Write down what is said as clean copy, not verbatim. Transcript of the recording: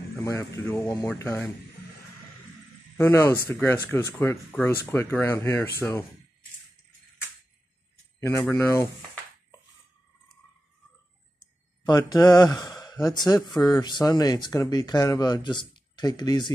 I might have to do it one more time. Who knows? The grass grows quick around here, so you never know. But that's it for Sunday. It's going to be kind of a just take it easy.